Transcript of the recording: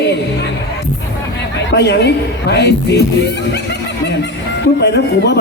ไปหยัง ไปสิ แม่น มึงไปน้ำกูบ่